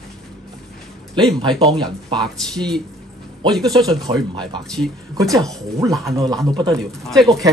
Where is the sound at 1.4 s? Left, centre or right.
Centre.